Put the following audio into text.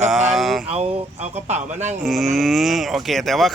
เอากระเป๋ามานั่ง โอเค แต่ว่า